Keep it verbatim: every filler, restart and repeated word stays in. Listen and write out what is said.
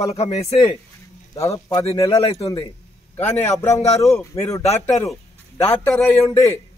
ఫలకం వేసి దాదాపు పది నెలలు అవుతుంది. కానీ అబ్రామ్ గారు, మీరు డాక్టరు, డాక్టర్ అయి ఉండి.